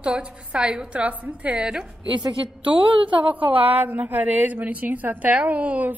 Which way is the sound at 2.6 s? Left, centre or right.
Right.